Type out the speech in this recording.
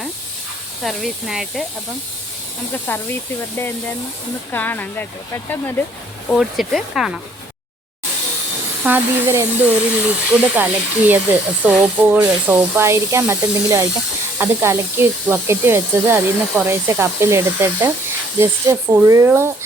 സർവീസിനായിട്ട്. അപ്പം നമുക്ക് സർവീസ് ഇവരുടെ എന്താന്ന് ഒന്ന് കാണാം കേട്ടോ. പെട്ടെന്നൊരു ഓടിച്ചിട്ട് കാണാം. ആദ്യം ഇവരെന്തോ ഒരു ലിക്വിഡ് കലക്കിയത്, സോപ്പായിരിക്കാം മറ്റെന്തെങ്കിലും ആയിരിക്കാം, അത് കലക്കി ബക്കറ്റ് വെച്ചത് അതിൽ നിന്ന് കുറേശ്ശെ കപ്പിലെടുത്തിട്ട് ജസ്റ്റ് ഫുള്ള്.